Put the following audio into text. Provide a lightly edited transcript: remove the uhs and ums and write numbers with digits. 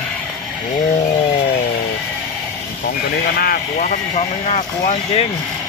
โอ้ คิงคองตัวนี้ก็น่ากลัวครับคิงคองตัวนี้น่ากลัวจริง